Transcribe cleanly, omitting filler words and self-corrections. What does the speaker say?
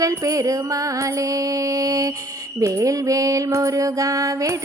பெருமாளே. வேல் வேல் முருகா.